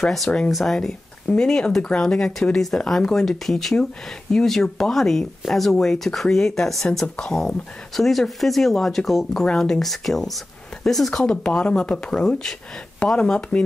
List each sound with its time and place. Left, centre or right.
0.0 s speech: centre
0.7 s speech: centre
7.2 s speech: centre
7.4 s speech: centre
11.2 s speech: centre